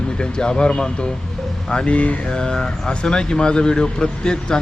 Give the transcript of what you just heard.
मी त्यांचे आभार मानतो. आणि असं नाही की माझा व्हिडिओ प्रत्येक चांगला.